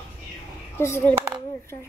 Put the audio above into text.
This is gonna be the real.